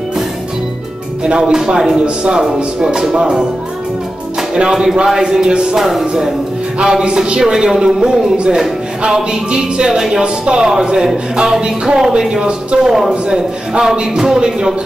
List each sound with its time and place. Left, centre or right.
1.2 s a man's voice: centre
2.0 s music: right
4.6 s a man's voice: centre
5.8 s a man's voice: centre
11.3 s music: centre
12.0 s a man's voice: centre